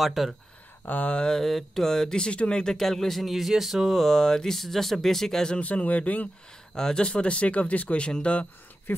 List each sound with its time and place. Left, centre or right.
0.0 s speech: centre
0.8 s speech: left
1.1 s speech: centre
5.6 s speech: left
6.7 s speech: centre